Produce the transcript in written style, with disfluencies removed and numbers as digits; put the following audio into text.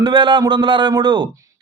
2363.